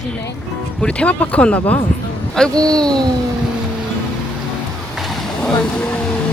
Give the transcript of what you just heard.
우리 테마파크 왔나봐. 아이고. 아이고.